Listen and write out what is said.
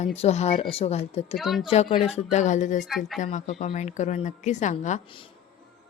हार असो घालतात. तर तुमच्याकडे सुद्धा घालत असतील तर माका कमेंट करून नक्की सांगा.